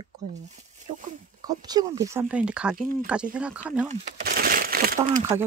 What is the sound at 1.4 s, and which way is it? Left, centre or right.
Speech, centre.